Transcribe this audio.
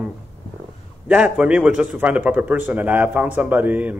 Yeah, for me, it was just to find the proper person, and I have found somebody in